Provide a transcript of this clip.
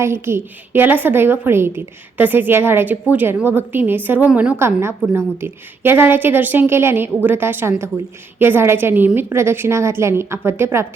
आहे की याला सदैव फळे येतील. तसेच या झाडाचे पूजन व भक्तीने सर्व मनोकामना पूर्ण होतील. या झाडाचे दर्शन केल्याने उग्रता शांत होईल. या झाडाच्या नियमित प्रदक्षिणा घातल्याने अपत्य प्राप्ती.